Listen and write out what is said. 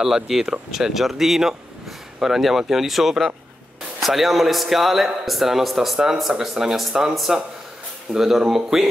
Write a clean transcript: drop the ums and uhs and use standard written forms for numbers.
Là dietro c'è il giardino. Ora andiamo al piano di sopra. Saliamo le scale. Questa è la nostra stanza, questa è la mia stanza, dove dormo qui.